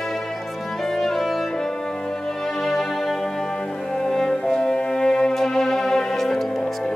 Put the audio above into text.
Když potom pásku.